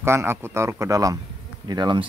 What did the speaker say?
Akan aku taruh ke dalam, di dalam.